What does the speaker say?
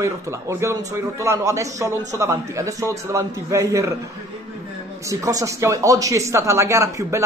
In rotolano, Holgado Alonso va in rotolano, adesso Alonso davanti, adesso Alonso davanti, Veijer. Sì, cosa stiamo... Oggi è stata la gara più bella.